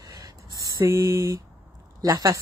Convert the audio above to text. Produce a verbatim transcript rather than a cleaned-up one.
C'est la façon